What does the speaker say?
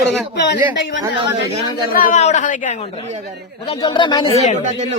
இப்ப வந்து இன்றைக்கு வந்து அவ கதைக்காங்க. முதல் சொல்ற மனுஷன்.